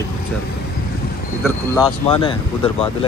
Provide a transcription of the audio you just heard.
इधर खुला आसमान है, उधर बादल है।